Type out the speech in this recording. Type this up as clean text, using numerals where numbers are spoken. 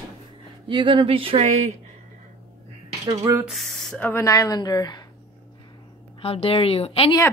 You're gonna betray the roots of an islander. How dare you? And you have